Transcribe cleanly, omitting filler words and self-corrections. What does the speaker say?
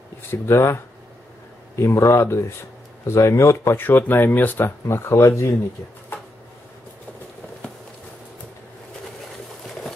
И всегда им радуюсь. Займет почетное место на холодильнике.